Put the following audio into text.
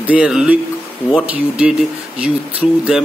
There, look what you did, you threw them.